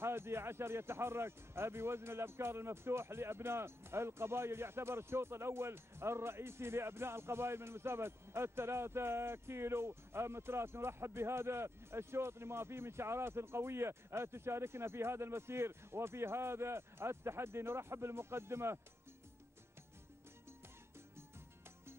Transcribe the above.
11 يتحرك بوزن الأبكار المفتوح لأبناء القبائل. يعتبر الشوط الأول الرئيسي لأبناء القبائل من مسافة 3 كيلو مترات. نرحب بهذا الشوط لما فيه من شعارات قوية تشاركنا في هذا المسير وفي هذا التحدي. نرحب بالمقدمة.